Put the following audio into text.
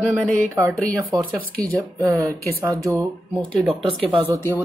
में मैंने एक आर्टरी या फॉर्सेप्स की जब के साथ जो मोस्टली डॉक्टर्स के पास होती है वो।